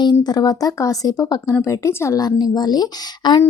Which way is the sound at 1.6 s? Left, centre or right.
Left.